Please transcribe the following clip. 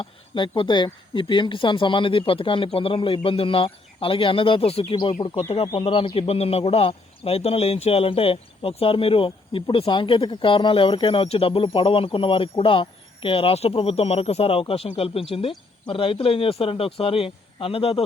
లేకపోతే ఈ పిఎం కిసాన్ సమ్మాన్ నిధి పథకాన్ని పొందడంలో ఇబ్బంది ఉన్నా, అలాగే అన్నదాత సుఖీభవ ఇప్పుడు కొత్తగా పొందడానికి ఇబ్బంది ఉన్నా కూడా రైతన్నలు ఏం చేయాలంటే ఒకసారి మీరు ఇప్పుడు సాంకేతిక కారణాలు ఎవరికైనా వచ్చి డబ్బులు పడవు అనుకున్న వారికి కూడా రాష్ట్ర ప్రభుత్వం మరొకసారి అవకాశం కల్పించింది. మరి రైతులు ఏం చేస్తారంటే ఒకసారి అన్నదాత